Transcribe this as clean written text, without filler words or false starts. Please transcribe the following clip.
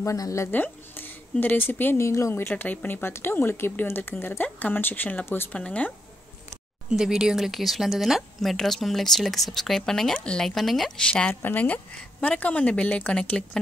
நல்லது. இந்த ரெசிபியை நீங்களும் உங்கள் வீட்டில் ட்ரை பண்ணி பார்த்துட்டு உங்களுக்கு எப்படி வந்திருக்குங்கிறத கமெண்ட் செக்ஷனில் போஸ்ட் பண்ணுங்கள். இந்த வீடியோ உங்களுக்கு யூஸ்ஃபுல்லாக இருந்ததுன்னா மெட்ராஸ் மம் லைஃப் ஸ்டைலுக்கு சப்ஸ்கிரைப் பண்ணுங்கள், லைக் பண்ணுங்கள், ஷேர் பண்ணுங்கள். மறக்காமல் அந்த பெல் ஐக்கானை கிளிக் பண்ணி.